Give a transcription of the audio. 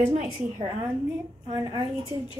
You guys might see her on it, on our YouTube channel.